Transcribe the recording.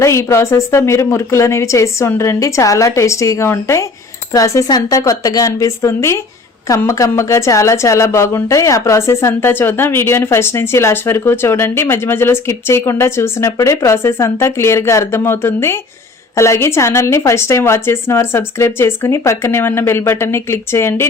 ఈ ప్రాసెస్తో మీరు మురుకులు అనేవి చేస్తూ ఉండండి, చాలా టేస్టీగా ఉంటాయి. ప్రాసెస్ అంతా కొత్తగా అనిపిస్తుంది, కమ్మ కమ్మగా చాలా చాలా బాగుంటాయి. ఆ ప్రాసెస్ అంతా చూద్దాం. వీడియోని ఫస్ట్ నుంచి లాస్ట్ వరకు చూడండి. మధ్య మధ్యలో స్కిప్ చేయకుండా చూసినప్పుడే ప్రాసెస్ అంతా క్లియర్గా అర్థమవుతుంది. అలాగే ఛానల్ని first time watch చేసిన వారు సబ్స్క్రైబ్ చేసుకుని పక్కనే ఉన్న బెల్ బటన్ని క్లిక్ చేయండి.